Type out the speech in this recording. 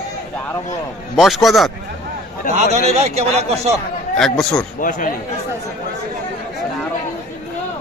বয়স কয় দাঁত? ভাই, কেবল এক বছর। এক বছর। বয়স হয়নি।